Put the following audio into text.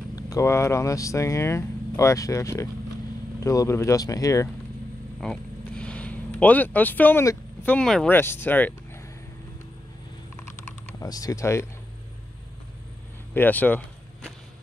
Go out on this thing here. Oh, actually, do a little bit of adjustment here. Oh, wasn't I was filming my wrist. All right, that's too tight. But yeah, so.